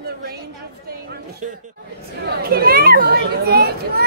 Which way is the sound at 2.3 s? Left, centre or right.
Right.